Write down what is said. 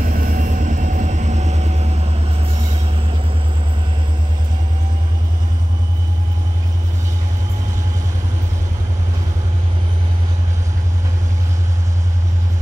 (no speech)